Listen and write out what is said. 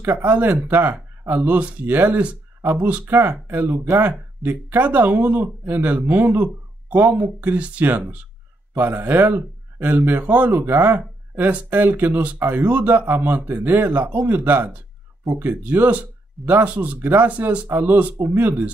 Alentar a los fieles a buscar el lugar de cada uno en el mundo como cristianos. Para él, el mejor lugar es el que nos ayuda a mantener la humildad, porque Dios da sus gracias a los humildes.